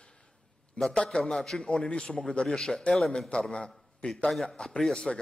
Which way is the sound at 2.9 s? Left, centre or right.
Left.